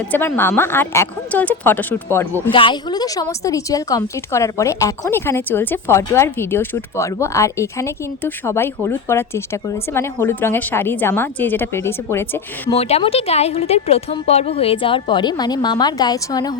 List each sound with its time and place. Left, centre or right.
0.1 s a woman's voice: centre
2.5 s a woman's voice: centre
12.7 s a woman's voice: left